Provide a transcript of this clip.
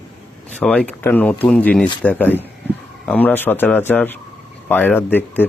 সবাইকে একটা নতুন জিনিস দেখাই। আমরা সচরাচর পায়রা দেখতে।